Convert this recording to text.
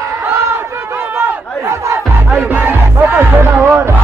Aí, vai fazer na hora.